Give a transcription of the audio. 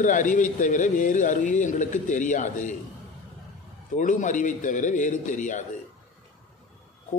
அறிவை தவிர வேறு அறிவு எங்களுக்கு தெரியாது. தொழும் அறிவை தவிர வேறு தெரியாது.